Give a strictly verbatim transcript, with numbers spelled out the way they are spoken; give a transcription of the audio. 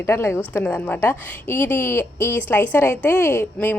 రిటర్న్లో చూస్తున్నది అనమాట. ఇది ఈ స్లైసర్ అయితే మేము.